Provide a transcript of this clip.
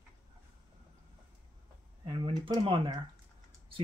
And when you put them on there, so